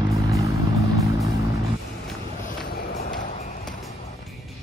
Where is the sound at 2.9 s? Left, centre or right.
Left.